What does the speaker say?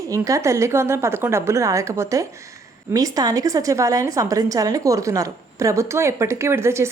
ఇంకా తల్లికి వందనం పథకం డబ్బులు రాలేకపోతే మీ స్థానిక సచివాలయాన్ని సంప్రదించాలని కోరుతున్నారు. ప్రభుత్వం ఎప్పటికీ విడుదల చేసిన.